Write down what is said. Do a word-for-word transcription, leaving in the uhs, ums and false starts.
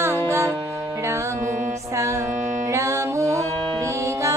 গা রাম সা রাম রে।